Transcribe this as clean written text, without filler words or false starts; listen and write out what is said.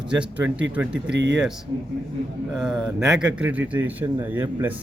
Just 20-23 years, NAAC accreditation A+.